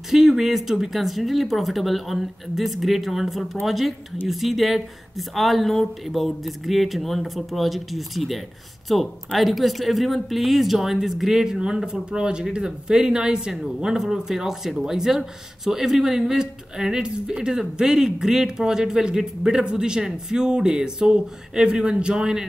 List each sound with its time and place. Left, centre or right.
0.1 s speech: centre